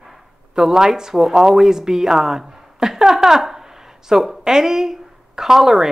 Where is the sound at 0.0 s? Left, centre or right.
Centre.